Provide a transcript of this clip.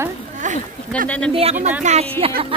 Ganda ng Hindi ako magkasya.